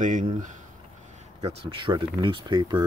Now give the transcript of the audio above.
Thing. Got some shredded newspaper.